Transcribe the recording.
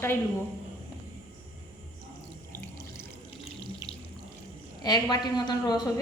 তাই নেবো। এক বাটির মতন রস হবে।